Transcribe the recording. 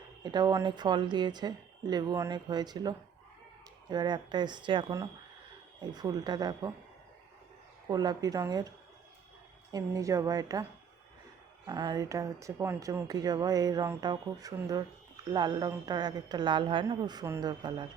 এটাও অনেক ফল দিয়েছে, লেবু অনেক হয়েছিল, এবারে একটা এসছে এখনও। এই ফুলটা দেখো গোলাপি রঙের, এমনি জবা এটা। আর এটা হচ্ছে পঞ্চমুখী জবা, এই রংটাও খুব সুন্দর, লাল রংটা এক একটা লাল হয় না, খুব সুন্দর কালার।